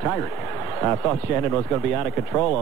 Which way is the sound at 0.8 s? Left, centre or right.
Centre.